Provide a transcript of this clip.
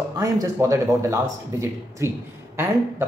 I am just bothered about the last digit 3, and the